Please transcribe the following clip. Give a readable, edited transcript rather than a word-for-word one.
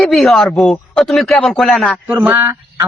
বিয়ে হরবো ও তুমি কেবল কইলে না। তোর মা।